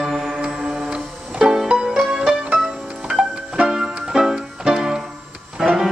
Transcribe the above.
(no speech)